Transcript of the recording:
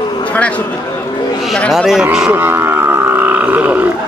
61.5। 61.5। দেখুন।